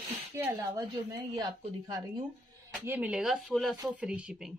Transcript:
इसके अलावा जो मैं ये आपको दिखा रही हूँ ये मिलेगा 1600 फ्री शिपिंग।